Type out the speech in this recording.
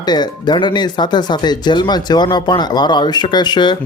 દંડની સાથે સાથે જેલમાં જવાનો પણ વારો આવી શકે છે.